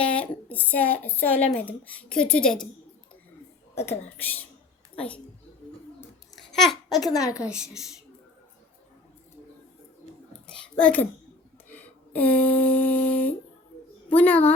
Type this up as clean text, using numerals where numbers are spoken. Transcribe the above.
Söylemedim. Kötü dedim. Bakın arkadaşlar. Ay. Heh, bakın arkadaşlar. Bakın. Bu ne lan?